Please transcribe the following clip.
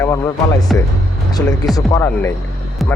এমনভাবে পালাইছে, আসলে কিছু করার নেই।